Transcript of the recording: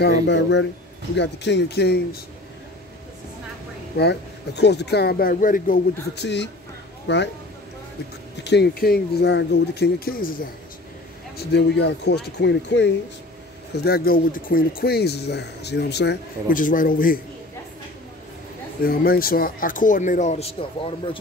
Combat Ready. We got the King of Kings, right? Of course, the Combat Ready go with the fatigue, right? The King of Kings design go with the King of Kings designs. So then we got, of course, the Queen of Queens, because that go with the Queen of Queens designs, you know what I'm saying? Which is right over here. You know what I mean? So I coordinate all the stuff, all the merch.